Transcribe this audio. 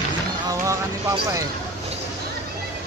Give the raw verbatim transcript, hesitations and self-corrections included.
Hawakan ni Papa eh.